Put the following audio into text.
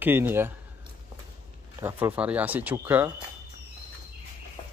Ini ya. Double variasi juga.